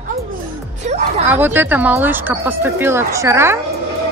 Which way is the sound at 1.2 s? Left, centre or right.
Centre.